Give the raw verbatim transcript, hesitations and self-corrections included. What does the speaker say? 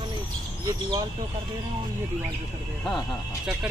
नहीं, ये दीवार पे कर दे रहे हैं और ये दीवार पे कर दे रहे हैं। हाँ हाँ हाँ। चक्कर।